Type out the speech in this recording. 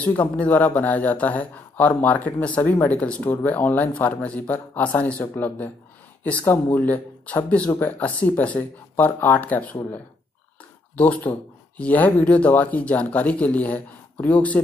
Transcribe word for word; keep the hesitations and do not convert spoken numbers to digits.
Company द्वारा बनाया जाता है और मार्केट में सभी मेडिकल स्टोर व ऑनलाइन फार्मेसी पर आसानी से उपलब्ध है। इसका मूल्य छब्बीस रुपये अस्सी पैसे पर आठ कैप्सूल है। दोस्तों, यह वीडियो दवा की जानकारी के लिए है। प्रयोग से।